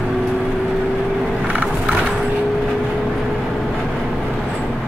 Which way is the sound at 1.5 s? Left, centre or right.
Right.